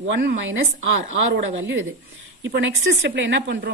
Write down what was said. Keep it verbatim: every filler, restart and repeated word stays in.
One minus R. ஆரோட value இது. இப்போ நெக்ஸ்ட் ஸ்டெப்ல என்ன பண்றோம்?